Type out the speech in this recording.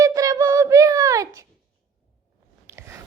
Треба убігати.